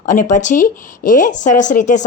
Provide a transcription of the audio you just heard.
અને પછી એ સરસ રીતે.